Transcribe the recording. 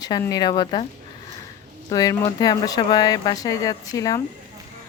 নীরবতা। তো এর মধ্যে আমরা সবাই বাসায় যাচ্ছিলাম।